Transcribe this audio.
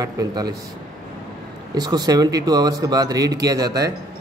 8:45। इसको 72 आवर्स के बाद रीड किया जाता है।